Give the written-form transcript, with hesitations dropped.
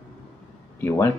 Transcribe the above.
Igual.